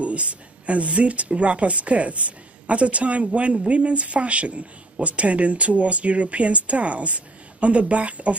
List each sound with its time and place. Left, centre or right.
0.0 s speech: right